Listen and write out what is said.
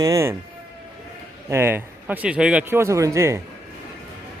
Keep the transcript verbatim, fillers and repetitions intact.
예, 확실히 저희가 키워서 그런지.